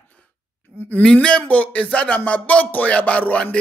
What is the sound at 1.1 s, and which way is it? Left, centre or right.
A man's voice, left.